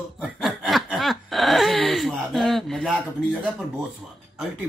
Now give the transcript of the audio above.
ऐसे बहुत स्वाद है, मजाक अपनी जगह पर बहुत स्वाद है, अल्टीमेट।